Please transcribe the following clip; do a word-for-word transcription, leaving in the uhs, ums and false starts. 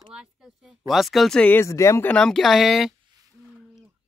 वास्कल से। इस डैम का नाम क्या है?